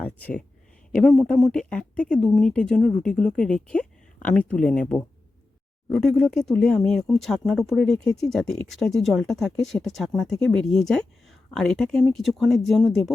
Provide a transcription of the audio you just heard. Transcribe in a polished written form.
আছে। এবার মোটামুটি 1 থেকে 2 মিনিটের জন্য রুটিগুলোকে রেখে আমি তুলে নেব। রুটিগুলোকে তুলে আমি এরকম ছাকনার উপরে রেখেছি যাতে এক্সট্রা যে জলটা থাকে সেটা ছাকনা থেকে বেরিয়ে যায়। আর এটাকে আমি কিছুক্ষণের জন্য দেবো।